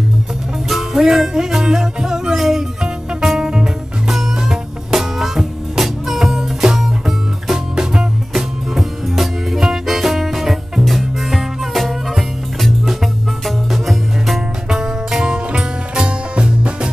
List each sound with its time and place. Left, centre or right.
0.7 s music: centre
7.7 s music: right
8.3 s music: centre
14.8 s music: centre